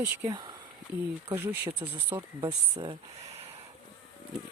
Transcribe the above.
І кажу, що це за сорт без.